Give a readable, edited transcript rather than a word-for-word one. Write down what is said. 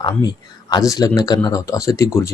आम्ही आजच लग्न करणार आहोत, असं ती गुरुजी.